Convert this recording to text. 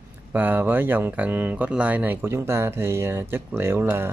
Và với dòng cần Codline này của chúng ta thì chất liệu là